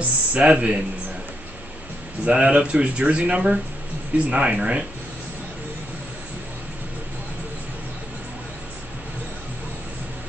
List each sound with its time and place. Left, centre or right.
0.0 s speech: right
2.2 s speech: right